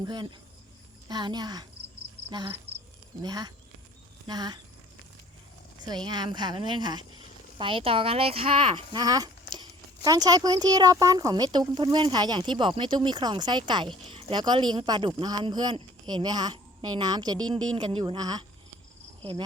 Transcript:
เพื่อน นะคะเนี่ยค่ะ นะคะเห็นไหมคะ นะคะ สวยงามค่ะเพื่อนๆค่ะ ไปต่อกันเลยค่ะนะคะ การใช้พื้นที่รอบบ้านของแม่ตุ๊กเพื่อนๆค่ะ อย่างที่บอกแม่ตุ๊กมีคลองไส้ไก่ แล้วก็เลี้ยงปลาดุกนะคะเพื่อนเห็นไหมคะในน้ำจะดิ้นดิ้นกันอยู่นะคะ เห็นไหม